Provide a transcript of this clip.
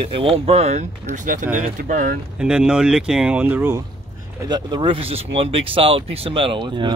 It won't burn. There's nothing in it to burn. And then no leaking on the roof. The roof is just one big solid piece of metal.